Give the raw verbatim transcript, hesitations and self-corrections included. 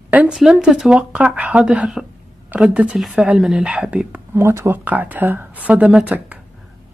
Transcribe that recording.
أنت لم تتوقع هذه ردة الفعل من الحبيب، ما توقعتها، صدمتك.